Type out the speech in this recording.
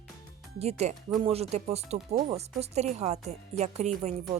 Діти, ви можете поступово спостерігати, як рівень води.